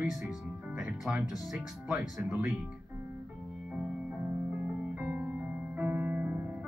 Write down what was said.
Season, they had climbed to sixth place in the league.